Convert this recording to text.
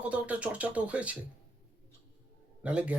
কোথাও একটা চর্চা তো হয়েছে, নাহলে।